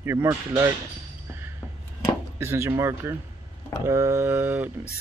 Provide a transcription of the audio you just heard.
Your marker light. This one's your marker. Let me